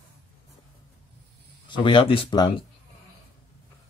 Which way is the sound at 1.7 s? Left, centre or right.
Centre.